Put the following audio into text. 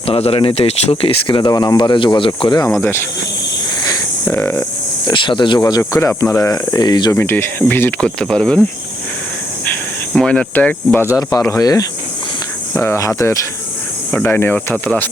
আপনারা যারা নিতে ইচ্ছুক স্ক্রিনে দেওয়া নাম্বারে যোগাযোগ করে আমাদের সাথে যোগাযোগ করে আপনারা এই জমিটি ভিজিট করতে পারবেন। ময়নারটেক বাজার পার হয়ে হাতের ডাইনে অর্থাৎ রাস্তা।